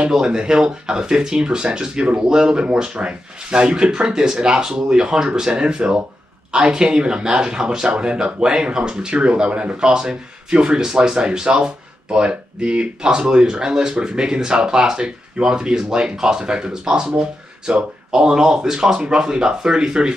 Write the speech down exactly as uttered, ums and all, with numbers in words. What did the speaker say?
Handle and the hilt have a fifteen percent just to give it a little bit more strength. Now you could print this at absolutely a hundred percent infill. I can't even imagine how much that would end up weighing or how much material that would end up costing. Feel free to slice that yourself, but the possibilities are endless. But if you're making this out of plastic, you want it to be as light and cost effective as possible. So all in all, this cost me roughly about thirty, thirty-five.